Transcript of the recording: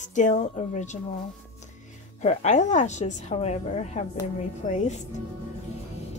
Still original. Her eyelashes, however, have been replaced.